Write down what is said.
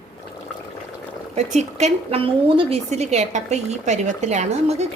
ഇപ്പം chicken 3 whistle കേട്ടപ്പോൾ ഈ പരുവത്തിലാണ് നമുക്ക്.